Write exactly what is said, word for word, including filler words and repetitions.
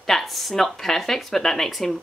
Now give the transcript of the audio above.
That's not perfect, but that makes him